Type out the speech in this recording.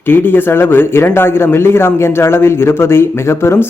TDS அளவு 2000 milligram என்ற அளவில் இருப்பதே மிக பெரும்.